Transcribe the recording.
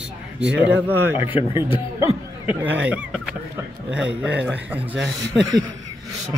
You hear that, Larry? I can read them. Right. Right, yeah, right, exactly.